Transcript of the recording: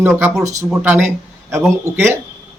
কাপড় চোপড় টানে এবং ওকে।